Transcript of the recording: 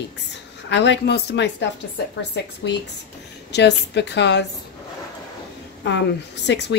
I like most of my stuff to sit for 6 weeks just because 6 weeks.